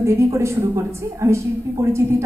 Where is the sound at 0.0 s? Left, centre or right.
Right.